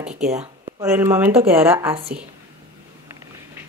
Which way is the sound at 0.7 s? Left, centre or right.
Centre.